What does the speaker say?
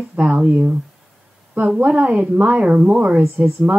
Value. But what I admire more is his mother.